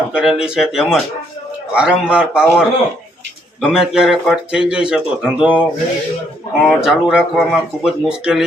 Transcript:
કરેલી છે. તેમજ વારંવાર પાવર ગમે ત્યારે કટ થઈ જાય છે તો ધંધો ચાલુ રાખવામાં ખૂબ જ મુશ્કેલી.